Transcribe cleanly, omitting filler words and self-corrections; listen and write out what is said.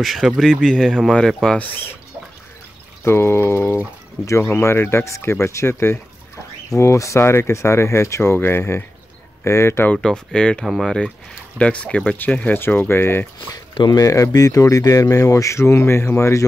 खुशखबरी भी है हमारे पास। तो जो हमारे डक्स के बच्चे थे वो सारे के सारे हैच हो गए हैं। 8 आउट ऑफ 8 हमारे डक्स के बच्चे हैच हो गए हैं। तो मैं अभी थोड़ी देर में वॉशरूम में हमारी जो